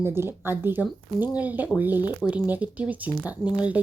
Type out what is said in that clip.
എന്നതിലും അധികം നിങ്ങളുടെ ഉള്ളിലെ ഒരു നെഗറ്റീവ് ചിന്ത നിങ്ങളുടെ.